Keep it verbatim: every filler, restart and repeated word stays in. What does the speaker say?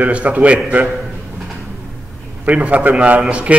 Delle statuette, prima fate una, uno scheletro.